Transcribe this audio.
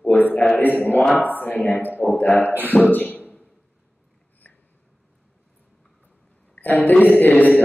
With at least one segment of that EPO gene. And this is